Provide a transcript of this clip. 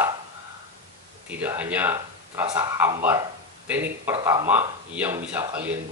Tidak hanya terasa hambar. Teknik pertama yang bisa kalian